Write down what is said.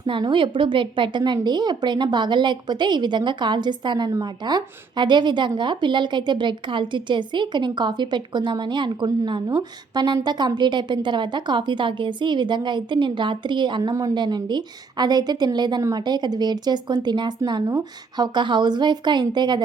ఎప్పుడు బ్రెడ్ పెట్టనండి, ఎప్పుడైనా బాగా లేకపోతే ఈ విధంగా కాల్చిస్తానమాట. అదేవిధంగా పిల్లలకైతే బ్రెడ్ కాల్చిచ్చేసి ఇక నేను కాఫీ పెట్టుకుందామని అనుకుంటున్నాను. పని అంతా కంప్లీట్ అయిపోయిన తర్వాత కాఫీ తాగేసి ఈ విధంగా అయితే నేను రాత్రి అన్నం వండానండి, అదైతే తినలేదనమాట. ఇక అది వేడి చేసుకొని తినేస్తున్నాను. ఒక హౌస్ వైఫ్గా ఇంతే కదా.